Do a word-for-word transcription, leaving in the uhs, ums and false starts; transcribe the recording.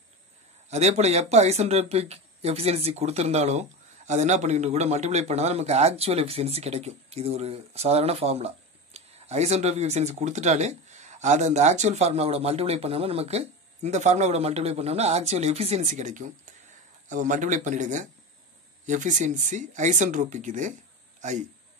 அதே போல் எப்போ isentropic efficiency கொடுத்துருந்தாலும் அதை என்ன பண்ணிக்கணும் கூட மல்டிப்ளை பண்ணால் தான் நமக்கு ஆக்சுவல் எஃபிஷியன்சி கிடைக்கும். இது ஒரு சாதாரண formula. Isentropic efficiency கொடுத்துட்டாலே அதை அந்த ஆக்சுவல் ஃபார்முலாவோட மல்டிப்ளை பண்ணோம்னா நமக்கு இந்த ஃபார்முலாவோட மல்டிப்ளை பண்ணோம்னா ஆக்சுவல் எஃபிஷியன்சி கிடைக்கும். அப்போ மல்டிப்ளை பண்ணிவிடுங்க. எஃபிஷியன்சி ஐசன்ட்ரோபிக் இது ஐ.